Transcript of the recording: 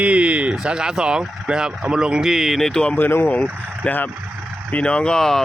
ที่สาขา2นะครับเอามาลงที่ในตัวอำเภอหนองหงส์นะครับ พี่น้องก็